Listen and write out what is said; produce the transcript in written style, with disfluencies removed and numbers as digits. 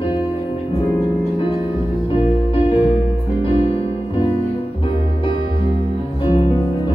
(no speech)